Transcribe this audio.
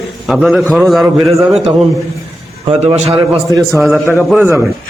আপনাদের খরচ আরো বেড়ে যাবে, তখন হয়তো বা 5,500 থেকে 6,000 টাকা পড়ে যাবে।